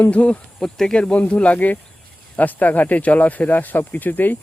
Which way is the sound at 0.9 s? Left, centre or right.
Centre.